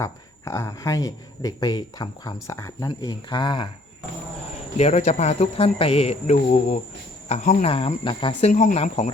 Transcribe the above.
รับให้เด็กไปทำความสะอาดนั่นเองค่ะ เดี๋ยวเราจะพาทุกท่านไปดู ห้องน้ำนะคะ ซึ่งห้องน้ำของ